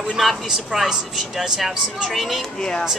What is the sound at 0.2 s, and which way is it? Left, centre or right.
A woman's voice, centre.